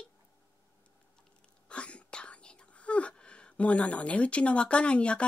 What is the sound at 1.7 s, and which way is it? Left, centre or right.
Whispering, left.